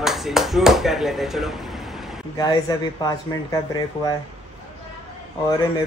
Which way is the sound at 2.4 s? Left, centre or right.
Centre.